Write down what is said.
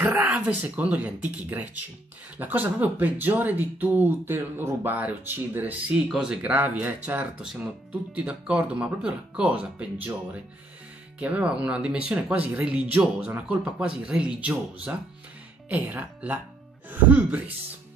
Grave secondo gli antichi greci. La cosa proprio peggiore di tutte, rubare, uccidere, sì, cose gravi, certo, siamo tutti d'accordo, ma proprio la cosa peggiore, che aveva una dimensione quasi religiosa, una colpa quasi religiosa, era la hubris.